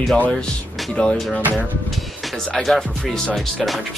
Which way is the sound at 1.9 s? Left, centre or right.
Centre.